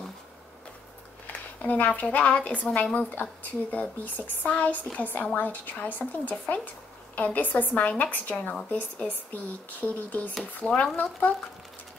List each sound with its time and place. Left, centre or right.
1.2 s a sound: left
2.0 s a woman's voice: left
10.6 s a woman's voice: left